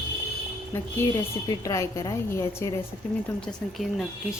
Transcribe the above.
नक्की recipe try करा. याची रेसिपी मी तुमच्या संख्येने नक्की.